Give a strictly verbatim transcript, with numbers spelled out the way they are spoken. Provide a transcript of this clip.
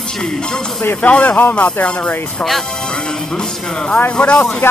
So you felt at home out there on the race course. Yep. All right, what else you got?